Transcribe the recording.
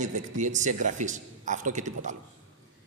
Δεκτή αίτηση εγγραφής. Αυτό και τίποτα άλλο.